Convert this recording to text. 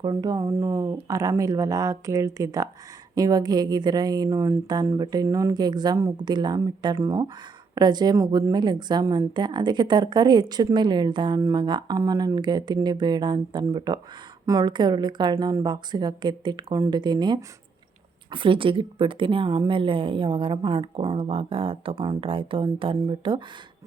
ಅವನು ಆರಾಮಿಲ್ವಲ್ಲ ಕೇಳ್ತಿದ್ದ, ಇವಾಗ ಹೇಗಿದ್ದೀರಾ ಏನು ಅಂತ ಅಂದ್ಬಿಟ್ಟು. ಇನ್ನೊನ್ಗೆ ಎಕ್ಸಾಮ್ ಮುಗ್ದಿಲ್ಲ, ಮಿಡ್ ಟರ್ಮು ರಜೆ ಮುಗಿದ್ಮೇಲೆ ಎಕ್ಸಾಮ್ ಅಂತೆ. ಅದಕ್ಕೆ ತರಕಾರಿ ಹೆಚ್ಚಿದ ಮೇಲೆ ಹೇಳ್ದ ನನ್ನ ಮಗ, ಅಮ್ಮ ನನಗೆ ತಿಂಡಿ ಬೇಡ ಅಂತ ಅಂದ್ಬಿಟ್ಟು. ಮೊಳಕೆ ಹುರುಳಿಕಾಳನ್ನ ಒಂದು ಬಾಕ್ಸಿಗೆ ಹಾಕಿ ಎತ್ತಿಟ್ಕೊಂಡಿದ್ದೀನಿ, ಫ್ರಿಜ್ಜಿಗೆ ಇಟ್ಬಿಡ್ತೀನಿ, ಆಮೇಲೆ ಯಾವಾಗಾರ ಮಾಡ್ಕೊಳ್ಳುವಾಗ ತೊಗೊಂಡ್ರಾಯ್ತು ಅಂತ ಅಂದ್ಬಿಟ್ಟು.